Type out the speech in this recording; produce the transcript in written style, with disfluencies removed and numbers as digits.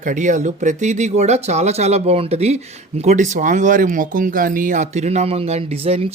కడియాలు ప్రతిదీ కూడా చాలా చాలా బాగుంటుంది. ఇంకోటి స్వామివారి ముఖం కానీ ఆ తిరునామం కానీ డిజైనింగ్.